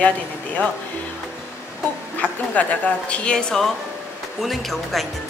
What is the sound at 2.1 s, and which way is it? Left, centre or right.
A woman's voice, left.